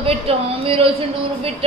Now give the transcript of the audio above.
बेटा, मेरा सिंदूर बेटा।